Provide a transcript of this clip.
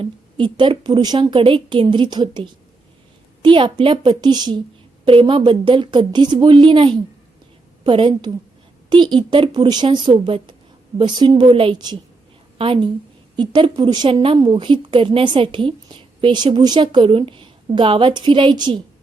इतर पुरुषांकडे केंद्रित होते. ती आपल्या पतीशी प्रेमाबद्दल कधीच बोलली नाही, परंतु ती इतर पुरुषांसोबत बसून बोलायची आणि इतर पुरुषांना मोहित करण्यासाठी वेशभूषा करून गावात फिरायची.